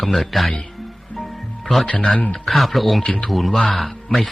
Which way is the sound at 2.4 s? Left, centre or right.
Centre.